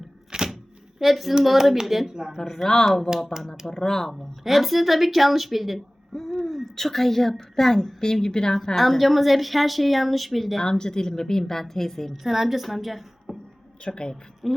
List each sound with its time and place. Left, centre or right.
0.3 s a sound: right
0.9 s a woman's voice: centre
2.4 s a woman's voice: centre
4.4 s speech: centre
6.4 s hoot: centre
6.7 s a woman's voice: centre
8.7 s speech: centre
10.6 s a woman's voice: left
12.2 s speech: centre
13.8 s a woman's voice: left
14.4 s speech: centre